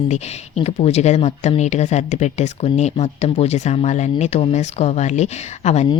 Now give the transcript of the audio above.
ఇంకా పూజ గది మొత్తం నీట్గా సర్ది పెట్టేసుకుని మొత్తం పూజ సామాన్లన్నీ తోమేసుకోవాలి. అవన్నీ.